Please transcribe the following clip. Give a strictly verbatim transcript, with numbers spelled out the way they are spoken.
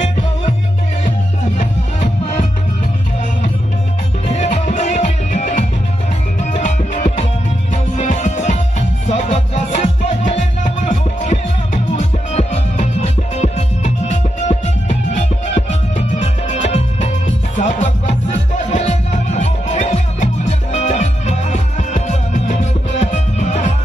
गौरी के लालनवा, हे गौरी के लालनवा, सबका से पहले राउर होखेला पूजा। सबका से पहले राउर होखेला पूजा।